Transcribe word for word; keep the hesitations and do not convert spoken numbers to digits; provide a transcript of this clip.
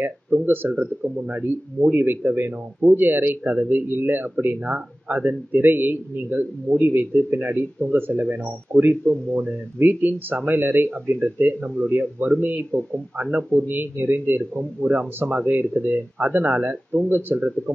தூங்க செல்றதுக்கு முன்னாடி மூடி வைக்க வேணும். பூஜை அறை கதவு இல்லை அப்படின்னா அதன் திரையை நீங்கள் மூடி வைத்து பின்னாடி தூங்க செல்ல வேணும். குறிப்பு மூணு, வீட்டின் சமையலறை அப்படின்றது நம்மளுடைய வறுமையை போக்கும் அன்னபூர்ணியை நிறைந்து இருக்கும் ஒரு அம்சமாக இருக்குது. அதனால தூங்க செல்றதுக்கு